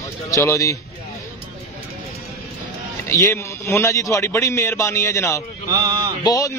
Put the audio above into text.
चलो जी, ये मुन्ना जी, थोड़ी बड़ी मेहरबानी है जनाब, बहुत।